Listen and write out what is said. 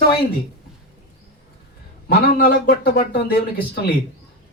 అయింది. మనం నలగొట్టబడటం దేవునికి ఇష్టం లేదు.